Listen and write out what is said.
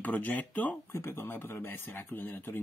Progetto, che secondo me potrebbe essere anche un allenatore.